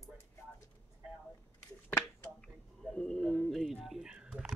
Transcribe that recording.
180.